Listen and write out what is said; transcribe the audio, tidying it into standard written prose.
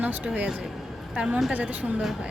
নষ্ট হয়ে যায়, তার মনটা যাতে সুন্দর হয়।